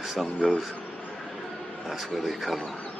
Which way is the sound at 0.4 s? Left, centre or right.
Centre.